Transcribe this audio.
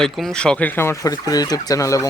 আলাইকুম, শখের খামার ফরিদপুর ইউটিউব চ্যানেল এবং